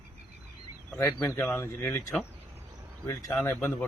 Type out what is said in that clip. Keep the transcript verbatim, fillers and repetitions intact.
Right main canal నుంచి నీళ్ళు ఇచ్చాం. వీళ్ళు చాలా ఇబ్బంది పడుతున్నారు.